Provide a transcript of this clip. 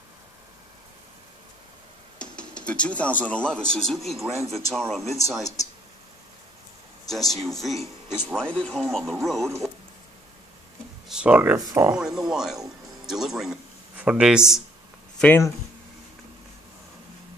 The 2011 Suzuki Grand Vitara midsize SUV is right at home on the road. Sorry for in the wild, delivering for this thing.